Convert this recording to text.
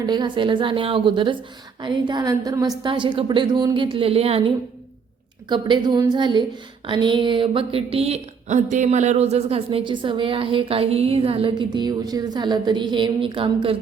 भांडे घासायला जाण्या अगोदरच. आणि त्यानंतर मस्त असे कपडे धुवून घेतलेले आणि कपडे धुवून झाले आणि बकेटी ते मला रोजच घासण्याची सवय आहे. काहीही झालं, कितीही उशीर झाला तरी हे मी काम करते.